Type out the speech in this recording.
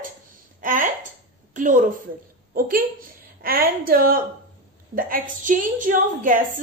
and chlorophyll. Okay, and the exchange of gases.